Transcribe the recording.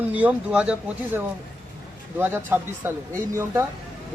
নিয়ম 2025 এবং 2026 সালে এই নিয়মটা।